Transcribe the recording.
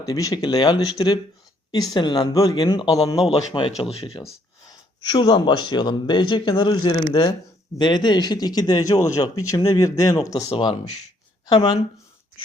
Bir şekilde yerleştirip istenilen bölgenin alanına ulaşmaya çalışacağız. Şuradan başlayalım. BC kenarı üzerinde BD eşit 2DC olacak biçimde bir D noktası varmış. Hemen